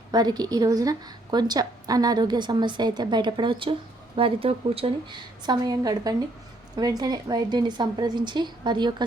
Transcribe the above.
వారికి ఈ రోజున కొంచెం అనారోగ్య సమస్య అయితే బయటపడవచ్చు. వారితో కూర్చొని సమయం గడపండి. వెంటనే వైద్యుని సంప్రదించి వారి యొక్క.